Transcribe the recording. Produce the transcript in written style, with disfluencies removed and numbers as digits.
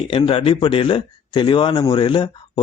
என்ற அடிப்படையில் தெளிவான முறையில்.